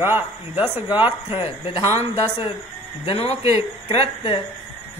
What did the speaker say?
दशगात्र विधान 10 दिनों के कृत्य।